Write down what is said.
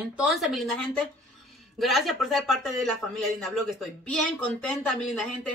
Entonces, mi linda gente, gracias por ser parte de la familia Dinablog. Estoy bien contenta, mi linda gente.